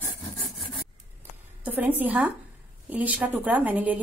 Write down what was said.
तो फ्रेंड्स, यहाँ इलिश का टुकड़ा मैंने ले लिया।